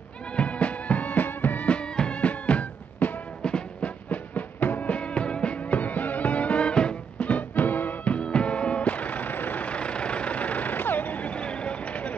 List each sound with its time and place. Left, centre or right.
0.3 s music: left
1.7 s music: centre
3.4 s music: centre
4.1 s music: left